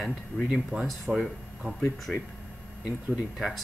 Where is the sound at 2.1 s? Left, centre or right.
Centre.